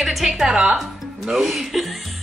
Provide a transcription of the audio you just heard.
Gonna take that off. Nope.